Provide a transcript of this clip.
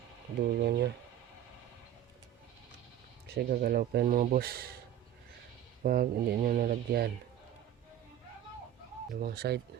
Dulo niya. Kasi gagalaw pa yan mga boss pag hindi nyo nalagyan. Dalawang side.